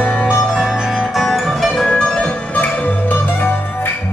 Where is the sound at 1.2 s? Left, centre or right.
Centre.